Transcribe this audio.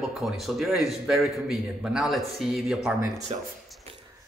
Bocconi. So the area is very convenient, but now let's see the apartment itself.